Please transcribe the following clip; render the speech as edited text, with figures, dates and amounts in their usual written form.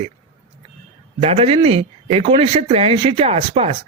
दादाजींनी 1983च्या आसपास.